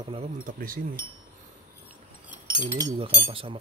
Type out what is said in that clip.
Kenapa mentok di sini? Ini juga kampas sama.